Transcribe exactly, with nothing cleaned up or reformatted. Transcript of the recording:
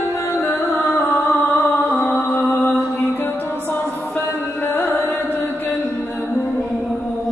الملائكة صفا لا يتكلمون.